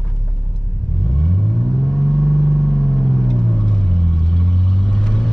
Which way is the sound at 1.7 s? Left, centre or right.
Centre.